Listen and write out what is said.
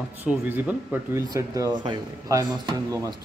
Not so visible, but we will set the high master and low master.